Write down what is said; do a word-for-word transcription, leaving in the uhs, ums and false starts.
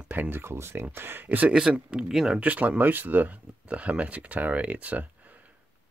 Pentacles thing. It's a, it's a, you know, just like most of the, the Hermetic Tarot, it's a